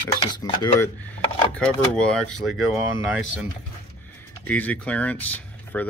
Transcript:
That's just gonna do it. The cover will actually go on nice and easy clearance for